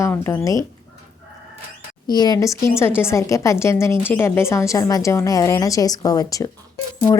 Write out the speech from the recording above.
ఉంటుంది. ఈ రెండు స్కీమ్స్ వచ్చేసరికి 18 నుంచి 70 సంవత్సరాల మధ్య ఉన్న ఎవరైనా చేసుకోవచ్చు. మూడో.